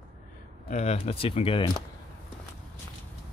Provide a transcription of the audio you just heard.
Let's see if we can get in.